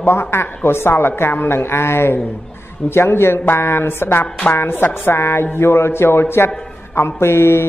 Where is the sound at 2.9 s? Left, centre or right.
Left.